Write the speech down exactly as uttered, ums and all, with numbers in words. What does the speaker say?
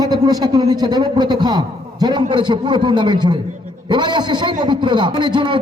হাতে পুরস্কার তুলে দিচ্ছে দেবব্রত খাঁ, যেরকম করেছে পুরো টুর্নামেন্ট জুড়ে। এবারে আসছে সেই পবিত্রতা জন্য।